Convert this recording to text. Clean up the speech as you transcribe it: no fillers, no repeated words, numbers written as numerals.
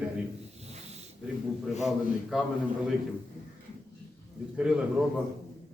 Гріб. Гріб був привалений каменем великим. Відкрили гроба.